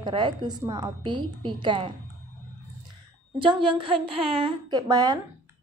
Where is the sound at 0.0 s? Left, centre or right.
Centre.